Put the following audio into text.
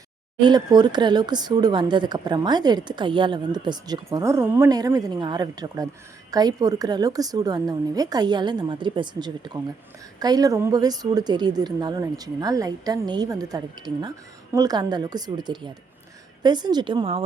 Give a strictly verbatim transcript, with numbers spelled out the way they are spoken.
கையில் பொறுக்கிற அளவுக்கு சூடு வந்ததுக்கப்புறமா இதை எடுத்து கையால் வந்து பிசைஞ்சுக்க போகிறோம். ரொம்ப நேரம் இதை நீங்கள் ஆற விட்டுறக்கூடாது. கை பொறுக்கிற அளவுக்கு சூடு வந்த உடனே கையால் இந்த மாதிரி பிசைஞ்சு விட்டுக்கோங்க. கையில் ரொம்பவே சூடு தெரியுது இருந்தாலும் நினச்சிங்கன்னா லைட்டாக நெய் வந்து தடவிக்கிட்டிங்கன்னா உங்களுக்கு அந்த அளவுக்கு சூடு தெரியாது. பிசைஞ்சிட்டு மாவு.